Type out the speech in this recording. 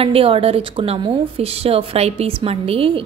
Mandi order ఇచ్చుకున్నాము, fish fry piece mandi.